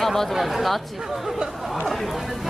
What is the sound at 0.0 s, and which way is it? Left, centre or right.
Speech, centre.